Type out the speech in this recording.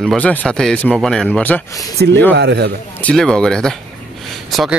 हाल्नुपर्छ, साथै यसमा पनि हाल्नुपर्छ। चिल्लै भएर त। चिल्लै भएको रहेछ त। सके।